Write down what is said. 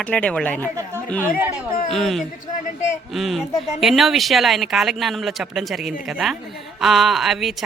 మాట్లాడేవాళ్ళు ఆయన. తెప్పించుకున్నాడంటే ఎంత ఎన్నో విషయాలు ఆయన కాలజ్ఞానంలో చెప్పడం జరిగింది కదా. అవి.